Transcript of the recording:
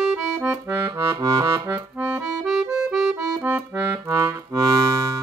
(no speech)